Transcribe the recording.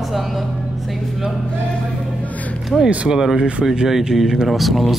Pasando? Se infló. Então é isso, galera. Hoje foi o dia aí de gravação na Los.